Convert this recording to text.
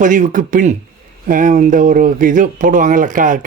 பதிவுக்கு பின் இந்த ஒரு இது போடுவாங்கள்ல,